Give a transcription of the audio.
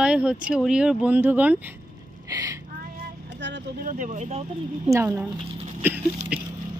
হচ্ছে ওরিওর বন্ধুগণ। নাও নাও।